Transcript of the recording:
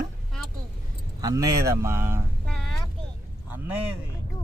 అన్నయ్యదమ్మా, అన్నయ్యది.